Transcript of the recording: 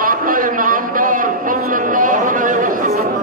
آقائے نامدار صلی اللہ علیہ وسلم۔